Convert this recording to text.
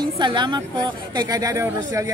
Salamat po kay Kadadaw Roselia.